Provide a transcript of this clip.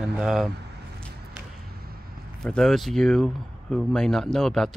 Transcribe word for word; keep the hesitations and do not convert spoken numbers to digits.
And um, for those of you who may not know about